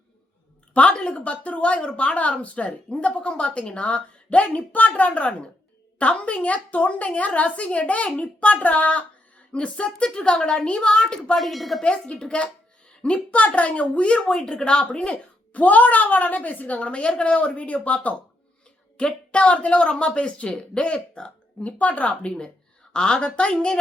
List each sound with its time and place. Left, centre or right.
0.7 s a sound: left
1.1 s a woman's voice: left
11.3 s a woman's voice: centre
11.8 s a woman's voice: left
14.3 s a woman's voice: left
15.5 s speech: left
18.9 s a woman's voice: left
21.6 s speech: left
22.9 s a woman's voice: centre